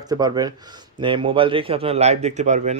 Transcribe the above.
রাখতে পারবেন, মোবাইল রেখে আপনারা লাইভ দেখতে পারবেন।